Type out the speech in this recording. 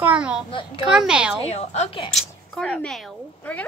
Caramel. Let go of the tail. Okay. Caramel. So, we're going